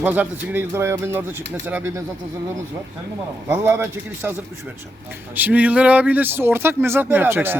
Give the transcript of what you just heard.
Pazartesi günü Yıldıray abinin orada mesela bir mezat hazırlığımız var. Sen numara mı? Vallahi ben çekilişte hazır kuş vereceğim. Şimdi Yıldıray abiyle siz ortak mezat mı Beraber yapacaksınız?